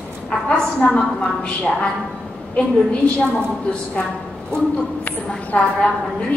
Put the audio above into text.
Atas nama kemanusiaan, Indonesia memutuskan untuk sementara menerima.